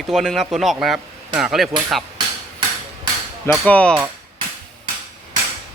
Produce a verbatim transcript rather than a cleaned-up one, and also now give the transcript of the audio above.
ตัวหนึ่งนะครับตัวนอกนะครับอ่าเขาเรียกพวงขับ แล้วก็